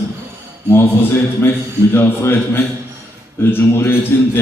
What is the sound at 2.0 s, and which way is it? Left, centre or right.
A man's voice, left.